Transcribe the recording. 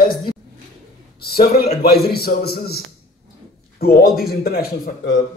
As the several advisory services to all these international